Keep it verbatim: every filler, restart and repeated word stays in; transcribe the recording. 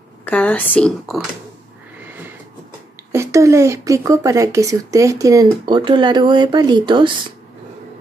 cada cinco. Esto les explico para que si ustedes tienen otro largo de palitos,